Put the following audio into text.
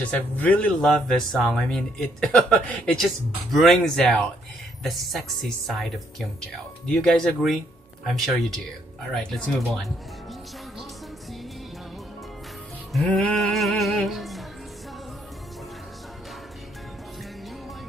I really love this song. I mean, it just brings out the sexy side of Kyungjo. Do you guys agree? I'm sure you do. All right, let's move on.